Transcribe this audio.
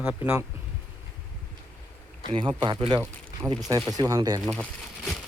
ครับพี่น้อง อันนี้เขาปาดไปแล้วเขาจะไปใส่ปลาซิวหางแดงเนาะครับ